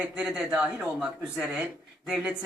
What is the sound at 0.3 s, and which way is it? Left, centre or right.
Speech, centre.